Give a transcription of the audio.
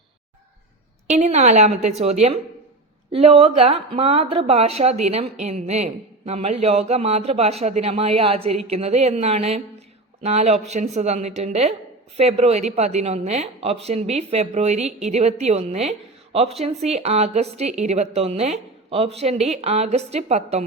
ഇനി നാലാമത്തെ ചോദ്യം, ലോക മാതൃഭാഷാ ദിനം എന്ന്? നമ്മൾ ലോക മാതൃഭാഷാ ദിനമായി ആചരിക്കുന്നത് എന്നാണ്? നാല് ഓപ്ഷൻസ് തന്നിട്ടുണ്ട്. ഫെബ്രുവരി 11, option B February 21, option C August 21, option D August 19.